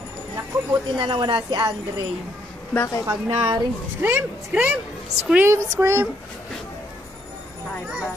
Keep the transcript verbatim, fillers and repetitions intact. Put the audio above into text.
Naku, buti na lang wala si Andre. Bakit? Pag naring, scream! Scream! Scream, scream! Ay,